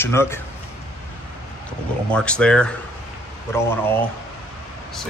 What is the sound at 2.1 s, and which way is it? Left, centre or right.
Speech, centre.